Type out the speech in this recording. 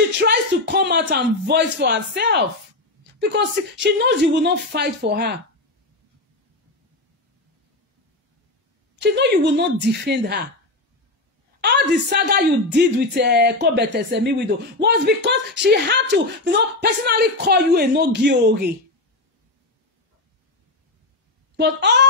Tries to come out and voice for herself because she knows you will not fight for her. She knows you will not defend her. All the saga you did with Kobete Semi Widow was because she had to, personally call you a no-giore. But all